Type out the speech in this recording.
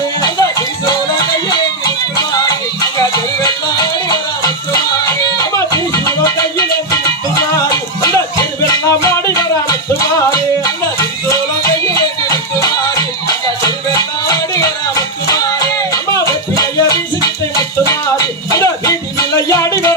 அந்த திரிசூலம் கையிலேந்தி முத்துமாரி, அங்க தெருவெல்லாம் ஆடி வரா முத்துமாரி. அம்மா திரிசூலம் கையிலேந்தி முத்துமாரி, அந்த தெருவெல்லாம் ஆடி வரா முத்துமாரி. அந்த திரிசூலம் கையிலேந்தி முத்துமாரி, அந்த தெருவெல்லாம் ஆடி வரா முத்துமாரி. அம்மா வெற்றிலைய வீசிக்கிட்டு முத்துமாரி, அந்த வீதி விளையாடி.